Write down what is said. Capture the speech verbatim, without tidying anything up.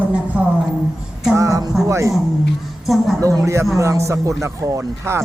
นคร จังหวัดขอนแก่น จังหวัด โรงเรียนเมืองสกลนครท่า